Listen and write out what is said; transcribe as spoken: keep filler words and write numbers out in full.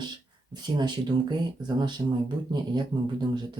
Всі наші думки за наше майбутнє і як ми будемо жити.